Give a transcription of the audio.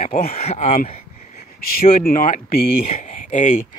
Should not be a